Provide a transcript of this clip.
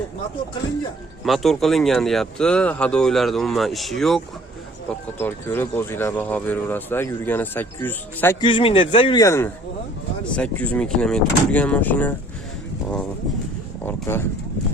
Motor qilingan. Motor qilingan deyapti. Ходовой larda umuman ishi yo'q. Bir qator ko'rib, o'zinglar baho beraverasizlar. Yurgani 800 ming dedingiz yurganini. 800 ming kilometr yurgan mashina. Hop, orqa.